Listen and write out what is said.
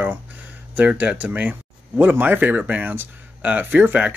They're dead to me. One of my favorite bands, Fear Factory.